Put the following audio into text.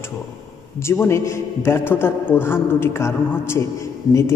জীবনে ব্যর্থতার প্রধান দুটি কারণ হচ্ছে।